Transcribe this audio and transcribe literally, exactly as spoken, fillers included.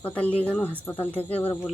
হাসপাতাল নিয়ে গেল, হাসপাতাল থেকে এবার বলল।